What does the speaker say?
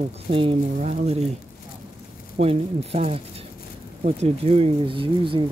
Claim morality when in fact what they're doing is using.